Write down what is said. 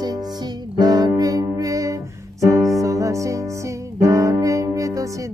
西西拉瑞瑞，嗦嗦拉西西拉瑞瑞哆西。